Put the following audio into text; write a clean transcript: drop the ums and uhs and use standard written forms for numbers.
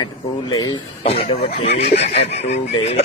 တကူလေ တဝတေ အတူလေ။